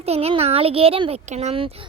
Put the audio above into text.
നാളികേരം വെക്കണം.